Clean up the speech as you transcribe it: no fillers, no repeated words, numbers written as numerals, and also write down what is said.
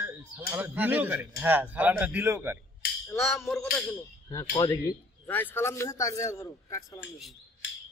সালামটা দিলেও করে। হ্যাঁ, সালামটা দিলেও করে। এলা মোর কথা শোনো। হ্যাঁ, ক দেখি। যাই সালাম দিছে তাক যায় ধরো, কাক সালাম দিছে।